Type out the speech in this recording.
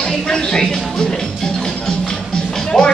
Rosie. Boy.